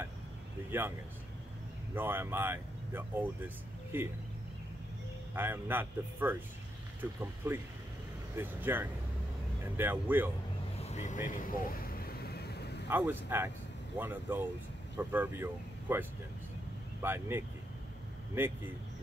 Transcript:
The youngest, nor am I the oldest here. I am not the first to complete this journey, and there will be many more. I was asked one of those proverbial questions by Nikki. Nikki.